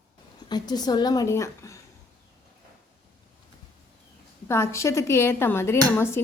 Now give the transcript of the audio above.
அச்சு சொல்ல மாட்டேங்க. இப்போ அக்ஷத்துக்கு ஏற்ற மாதிரி நம்ம.